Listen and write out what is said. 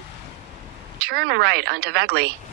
Turn right onto Vegley.